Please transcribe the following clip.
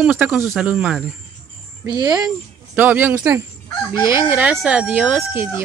¿Cómo está con su salud, madre? Bien. ¿Todo bien usted? Bien, gracias a Dios, que Dios.